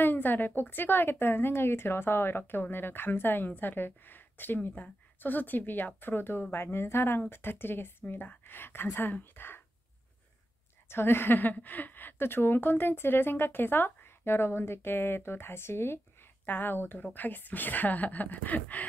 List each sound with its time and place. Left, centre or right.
0.0 s a woman's voice: left
10.9 s a woman's voice: left